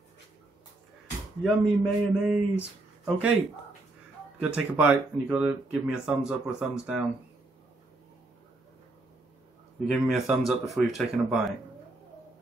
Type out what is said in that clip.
Yummy mayonnaise. Okay, you got to take a bite and you got to give me a thumbs up or thumbs down. You're giving me a thumbs up before you've taken a bite.